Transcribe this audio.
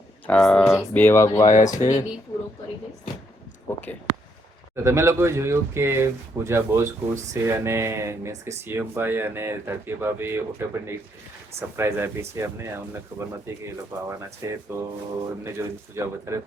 આ 2 વાગવા આવ્યા છે. બી પૂરો કરી દઈશ. ઓકે, તો તમે લોકોએ જોયું કે પૂજા બહુ જ ખુશ છે અને મીન્સ કે સીએમભાઈ અને ધરતી ભાભી ઓટોમેટિક સરપ્રાઈઝ આપી છે અમને. અમને ખબર નથી કે એ લોકો આવવાના છે, તો એમને જોઈને પૂજા વધારે.